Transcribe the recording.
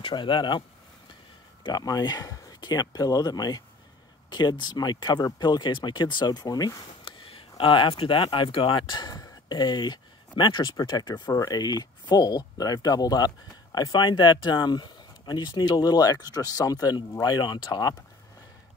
Try that out. Got my camp pillow that my kids, my cover pillowcase my kids sewed for me. After that, I've got a mattress protector for a full that I've doubled up. I find that I just need a little extra something right on top.